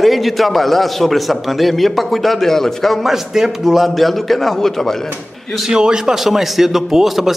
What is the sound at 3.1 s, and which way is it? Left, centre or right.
A man's voice, centre.